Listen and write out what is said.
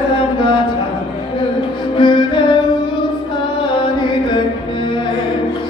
세상과 작은 그대 우산이 될게.